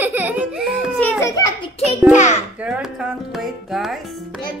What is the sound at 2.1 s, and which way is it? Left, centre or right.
Speech, left.